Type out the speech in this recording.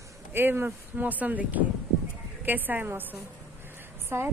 ये मौसम देखिए कैसा है मौसम, शायद।